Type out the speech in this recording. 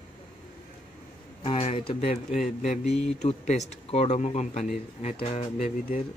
এটা baby toothpaste কডোমো কোম্পানির, এটা বেবিদের।